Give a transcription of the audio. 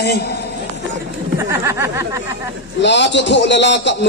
Hi. La chu thoh le la kap.